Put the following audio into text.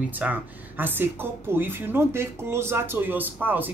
With am as a couple, if you no dey closer to your spouse.